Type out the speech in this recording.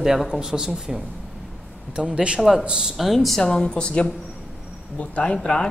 Dela como se fosse um filme. Então deixa ela. Antes ela não conseguia botar em prática.